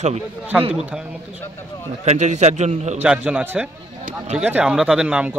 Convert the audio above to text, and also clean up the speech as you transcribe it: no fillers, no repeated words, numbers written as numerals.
সবই শান্তিপুর থানার মধ্যে। ফ্র্যাঞ্চাইজি চারজন আছে, ঠিক আছে, আমরা তাদের নাম।